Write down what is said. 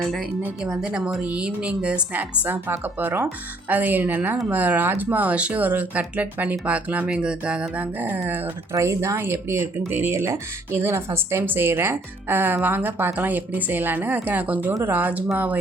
இன்றைக்கி வந்து நம்ம ஒரு ஈவினிங் ஸ்நாக்ஸ் தான் பார்க்க போகிறோம். அது என்னென்னா, நம்ம ராஜ்மா வச்சு ஒரு கட்லெட் பண்ணி பார்க்கலாமேங்கிறதுக்காக தாங்க ஒரு ட்ரை தான். எப்படி இருக்குன்னு தெரியலை. இது நான் ஃபஸ்ட் டைம் செய்கிறேன். வாங்க பார்க்கலாம் எப்படி செய்யலான்னு. அதுக்கு நான் கொஞ்சோண்டு ராஜ்மாவை.